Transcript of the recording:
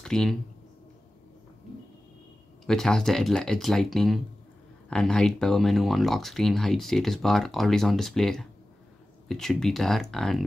Screen, which has the edge lightning, and hide power menu on lock screen, hide status bar, always on display, which should be there. And